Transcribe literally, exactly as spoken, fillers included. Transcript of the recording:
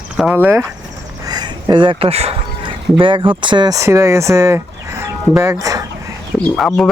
তাহলে এই যে একটা ব্যাগ হচ্ছে ছিঁড়ে গেছে ব্যাগ, আব্বু।